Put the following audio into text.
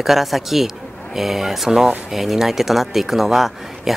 から先、その担い手となっていくのはや